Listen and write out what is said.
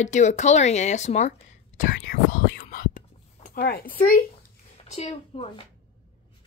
Do a coloring ASMR. Turn your volume up. All right, 3, 2, 1.